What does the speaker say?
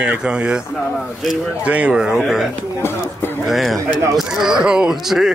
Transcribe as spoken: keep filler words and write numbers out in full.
Ain't come yet. No, no, January. January, okay. Damn. Oh, shit.